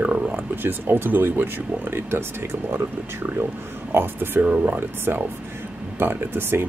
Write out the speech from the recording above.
Ferro rod, which is ultimately what you want. It does take a lot of material off the ferro rod itself, but at the same